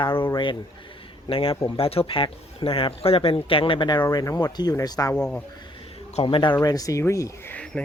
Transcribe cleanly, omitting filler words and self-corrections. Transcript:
Mandalorian นะครับผม Battle Pack นะครับ ก็จะเป็นแก๊งใน Mandalorian ทั้งหมดที่อยู่ใน Star Wars ของ Mandalorian Series นะ